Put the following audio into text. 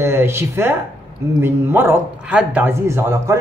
شفاء من مرض حد عزيز على قلبك.